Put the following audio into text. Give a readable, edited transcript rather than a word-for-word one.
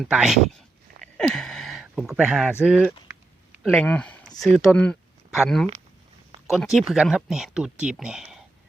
ตาย ผมก็ไปหาซื้อ แหล่งซื้อต้นพันธุ์ ก้นจีบคือกันครับนี่ตูดจีบนี่